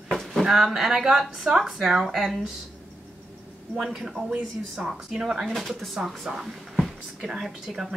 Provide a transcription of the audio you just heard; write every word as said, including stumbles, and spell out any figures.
Um, and I got socks now, and one can always use socks. You know what? I'm gonna put the socks on. I'm just gonna I have to take off my